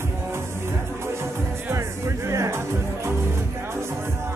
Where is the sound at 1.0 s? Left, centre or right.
Right.